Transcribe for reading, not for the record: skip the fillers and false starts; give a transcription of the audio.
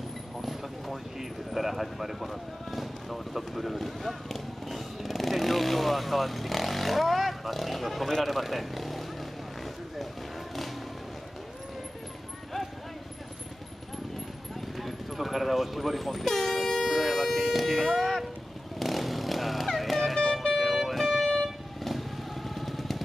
本当に今シーズンから始まるこのノンストップルール、一瞬で状況は変わってきます。マシンを止められません。ぐっと体を絞り込んできています。黒山健一。さあ、エアホーンで応援。